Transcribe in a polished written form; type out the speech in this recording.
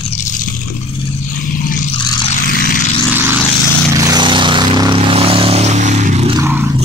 (no speech)